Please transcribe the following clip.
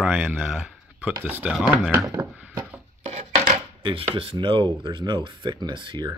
Try and put this down on there. It's just there's no thickness here.